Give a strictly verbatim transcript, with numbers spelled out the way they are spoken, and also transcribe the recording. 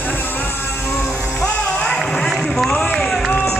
Thank you, boy.